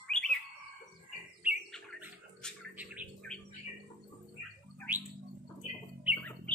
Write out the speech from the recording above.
(no speech)